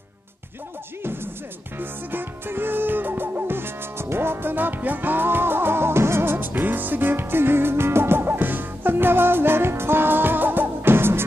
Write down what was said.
You know, Jesus said, peace I give to you. Open up your heart. Peace I give to you. And never let it part.